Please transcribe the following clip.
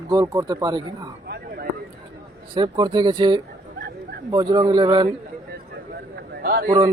গোল করতে পারে কিনা। সেভ করতে গেছে বজরং 11 পুরন।